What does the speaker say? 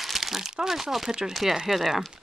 I thought I saw a picture. Yeah, here they are.